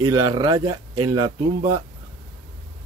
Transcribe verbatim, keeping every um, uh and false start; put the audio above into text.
Y la raya en la tumba.